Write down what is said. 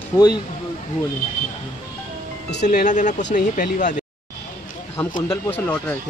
कोई वो नहीं, उससे लेना देना कुछ नहीं है। पहली बात, हम कुंडलपुर से लौट रहे थे।